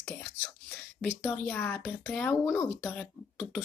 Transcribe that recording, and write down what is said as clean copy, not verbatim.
Scherzo. Vittoria per 3-1, vittoria tutto.